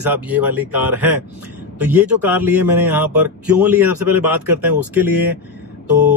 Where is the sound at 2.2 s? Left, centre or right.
Centre.